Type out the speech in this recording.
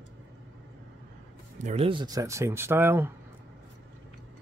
There it is. It's that same style.